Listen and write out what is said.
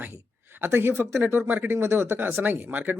आता हे फक्त नेटवर्क मार्केटिंगमध्ये होतं का? असं नाही. मार्केट.